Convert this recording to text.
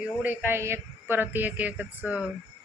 एवढे काय एक परत एक एकच.